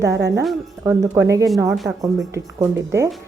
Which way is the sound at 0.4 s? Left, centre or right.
Centre.